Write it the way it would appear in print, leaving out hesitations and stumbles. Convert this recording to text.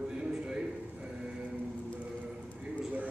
The interstate, and he was there.